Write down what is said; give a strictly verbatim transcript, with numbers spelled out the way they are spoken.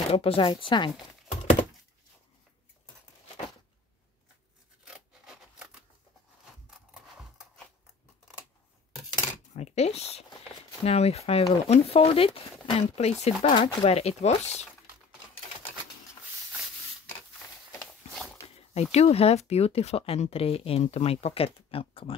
Opposite side. Like this. Now if I will unfold it and place it back where it was, I do have beautiful entry into my pocket. Oh, come on.